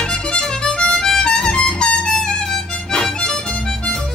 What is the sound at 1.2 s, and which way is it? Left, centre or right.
Music, left.